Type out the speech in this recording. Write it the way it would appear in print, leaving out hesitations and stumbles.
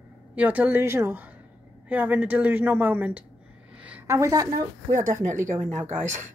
You're delusional. You're having a delusional moment. And with that note, we are definitely going now, guys.